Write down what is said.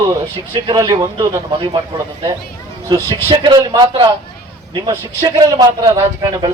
ಶಿಕ್ಷಕರಲ್ಲಿ ಒಂದು ನನ್ನ ಮನವಿ ಮಾಡ್ಕೊಳ್ಳೋದಂತೆ, ಸೊ ಶಿಕ್ಷಕರಲ್ಲಿ ಮಾತ್ರ, ನಿಮ್ಮ ಶಿಕ್ಷಕರಲ್ಲಿ ಮಾತ್ರ ರಾಜಕಾರಣ.